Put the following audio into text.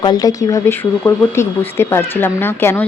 সকালটা কীভাবে শুরু করব ঠিক বুঝতে পারছিলাম না, কেন।